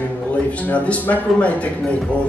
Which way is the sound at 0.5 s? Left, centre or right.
Left.